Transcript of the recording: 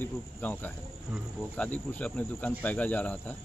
गांव का है। वो कादीपुर से अपने दुकान पैगा जा रहा था।